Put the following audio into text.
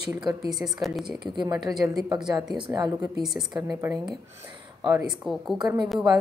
छील कर पीसेस कर लीजिए, क्योंकि मटर जल्दी पक जाती है, इसलिए आलू के पीसेस करने पड़ेंगे। और इसको कुकर में भी उबाल।